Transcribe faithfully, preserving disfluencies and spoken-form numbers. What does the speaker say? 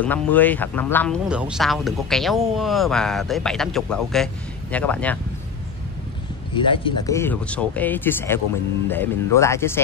năm mươi hoặc năm mươi lăm cũng được, không sao, đừng có kéo mà tới bảy tám chục là ok nha các bạn nha. Thì đấy chỉ là cái một số cái chia sẻ của mình để mình rô đai chiếc xe.